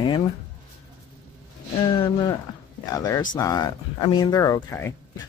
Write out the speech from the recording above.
And yeah, there's not, I mean, they're okay.